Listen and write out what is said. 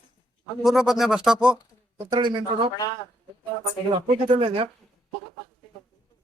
ಪೂರ್ವ ಬದನೆ bus stop, Uttarahalli main road, ಇದು ಅಪೋಸಿಟ್ ಅಲ್ಲೇ ಇದೆ.